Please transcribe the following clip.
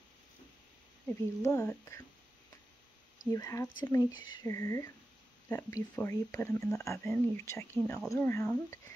If you look, you have to make sure that before you put them in the oven, you're checking all around.